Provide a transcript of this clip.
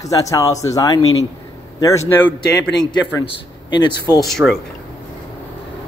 Because that's how it's designed, meaning there's no dampening difference in its full stroke.